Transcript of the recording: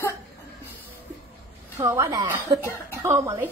Ho quá đà. Ho mà lấy.